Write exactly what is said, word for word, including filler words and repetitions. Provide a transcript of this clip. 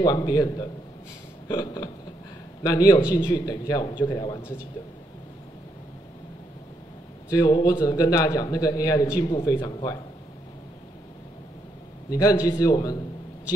玩别人的。那你有兴趣，等一下我们就可以来玩自己的。所以我我只能跟大家讲，那个 A I 的进步非常快。你看，其实我们。